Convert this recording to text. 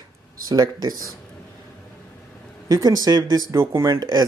Select this. You can save this document as